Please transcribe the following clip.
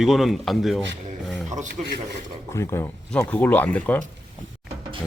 이거는 안 돼요. 네, 바로 수동이라 그러더라고요. 그러니까요. 우선 그걸로 안 될걸?